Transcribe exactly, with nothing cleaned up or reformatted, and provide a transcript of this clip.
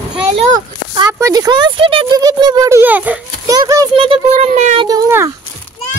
Hello, आपको दिखाऊं इसकी डब्बी कितनी बड़ी है? देखो इसमें तो पूरा मैं आ जाऊंगा।